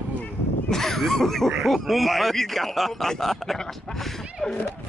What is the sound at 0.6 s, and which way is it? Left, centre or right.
A man's voice, centre.